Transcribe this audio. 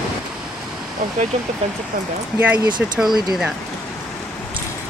Oh, should I jump the fence and climb down? Yeah, you should totally do that.